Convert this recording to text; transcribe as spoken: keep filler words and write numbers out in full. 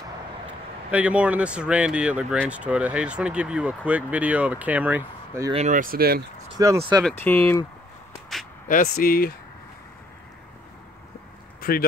Hey, good morning. This is Randy at LaGrange Toyota. Hey, just want to give you a quick video of a Camry that you're interested in. It's two thousand seventeen S E, pretty